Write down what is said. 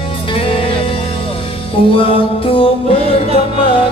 Waktu pertama.